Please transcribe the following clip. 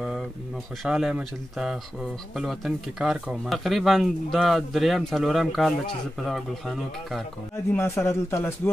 خوشحاله یم چې دلته خپل وطن کې کار کوم. تقریبا دا دریم څلورم کال ده چې زه په دغه ګلخانو کې کار کوم. دي ما سره دلته.